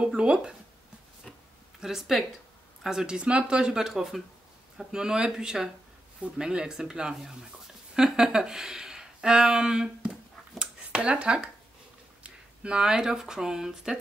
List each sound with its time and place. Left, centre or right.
0.0 s speech: centre
1.8 s speech: centre
10.6 s finger snapping: right
12.2 s speech: centre